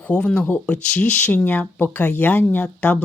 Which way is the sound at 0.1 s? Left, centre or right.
Centre.